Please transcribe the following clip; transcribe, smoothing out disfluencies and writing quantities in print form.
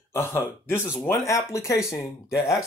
This is one application that